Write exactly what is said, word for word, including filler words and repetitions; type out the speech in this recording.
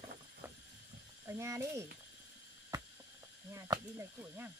Ở nhà đi. Ở nhà chị đi lấy củi nha.